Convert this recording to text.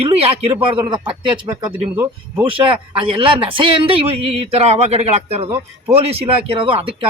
ಇಲ್ಲೂ ಯಾಕೆ ಇರಬಾರ್ದು ಅನ್ನೋದು ಪತ್ತೆ ಹಚ್ಚಬೇಕಾದ್ದು ನಿಮ್ಮದು. ಬಹುಶಃ ಅದೆಲ್ಲ ನಶೆಯಿಂದ ಇವು ಈ ಥರ ಅವಘಡಗಳಾಗ್ತಾ ಇರೋದು. ಪೊಲೀಸ್ ಇಲಾಖೆ ಇರೋದು ಅದಕ್ಕೆ.